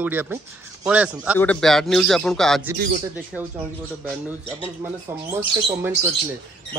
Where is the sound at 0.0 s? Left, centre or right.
Centre.